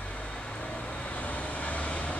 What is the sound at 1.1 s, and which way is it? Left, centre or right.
Vehicle, left.